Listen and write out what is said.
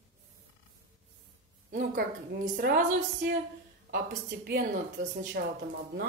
Ну, как не сразу все, а постепенно. Сначала там одна.